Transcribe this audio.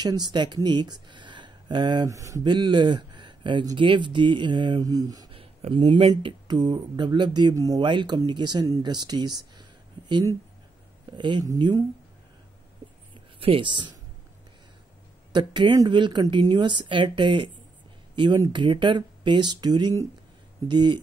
Techniques will give the movement to develop the mobile communication industries in a new phase. The trend will continue at a even greater pace during the